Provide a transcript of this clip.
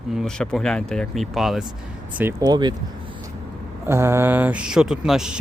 Ну, лише погляньте, як мій палець цей овід. Що тут у нас ще?